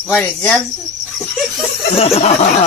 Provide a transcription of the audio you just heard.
What is that?